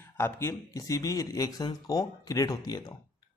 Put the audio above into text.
आपकी किसी भी रिएक्शन को क्रिएट होती है तो।